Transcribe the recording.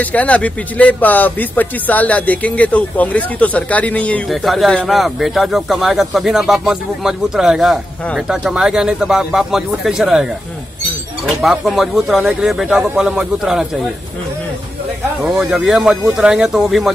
का है ना, अभी पिछले 20-25 साल देखेंगे तो कांग्रेस की तो सरकार ही नहीं है। देखा जाए ना, बेटा जो कमाएगा तभी ना बाप मजबूत रहेगा। हाँ। बेटा कमाएगा नहीं तो बाप मजबूत कैसे रहेगा? तो बाप को मजबूत रहने के लिए बेटा को पहले मजबूत रहना चाहिए। तो जब ये मजबूत रहेंगे तो वो भी।